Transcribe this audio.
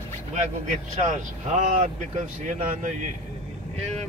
We I go get charged hard because, you know, I know you.